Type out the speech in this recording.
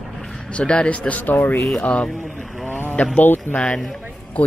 So that is the story of the boatman.